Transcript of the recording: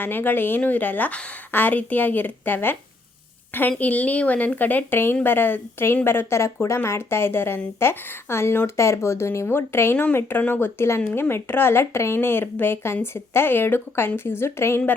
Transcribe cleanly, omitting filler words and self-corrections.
ಮನೆಗಳೇನೂ ಇರಲ್ಲ, ಆ ರೀತಿಯಾಗಿರ್ತವೆ. ಆ್ಯಂಡ್ ಇಲ್ಲಿ ಒಂದೊಂದು ಕಡೆ ಟ್ರೈನ್ ಬರೋ ಥರ ಕೂಡ ಮಾಡ್ತಾ ಇದ್ದಾರಂತೆ. ಅಲ್ಲಿ ನೋಡ್ತಾ ಇರ್ಬೋದು ನೀವು. ಟ್ರೈನೋ ಮೆಟ್ರೋನೋ ಗೊತ್ತಿಲ್ಲ ನನಗೆ, ಮೆಟ್ರೋ ಅಲ್ಲ, ಟ್ರೈನೇ ಇರಬೇಕನ್ಸುತ್ತೆ. ಎರಡಕ್ಕೂ ಕನ್ಫ್ಯೂಸು. ಟ್ರೈನ್.